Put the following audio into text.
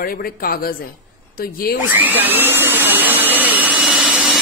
बड़े बड़े कागज हैं, तो ये उसकी जाली में से निकलने वाले नहीं।